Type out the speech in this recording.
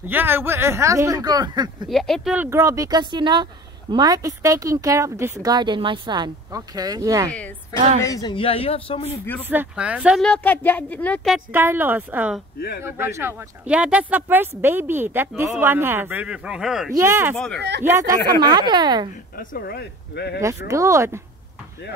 Yeah, it has been growing. Yeah, it will grow because, you know, Mark is taking care of this garden, my son. Okay. Yeah. Yes, That's amazing. Yeah, you have so many beautiful plants. So look at that. Look at Carlos. Oh. Yeah, the baby. Watch out, watch out. Yeah, that's the first baby that this one has. The baby from her. Yes. She's the mother. Yes, that's a mother. That's all right. Let her That's grow. good. Yeah.